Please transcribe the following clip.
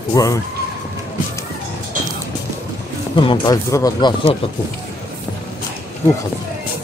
Uglavnom. Samo kaže, treba 2 sata kuhat.